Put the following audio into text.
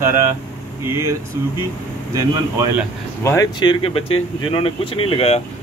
सारा ये Suzuki genuine oil है। वाहिद शेर के बच्चे जिन्होंने कुछ नहीं लगाया।